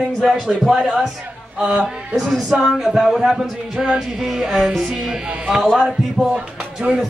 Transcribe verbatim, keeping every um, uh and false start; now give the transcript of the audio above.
Things that actually apply to us. Uh, this is a song about what happens when you turn on T V and see uh, a lot of people doing the